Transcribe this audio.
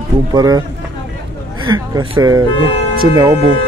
Cumpără ca să nu ține omul.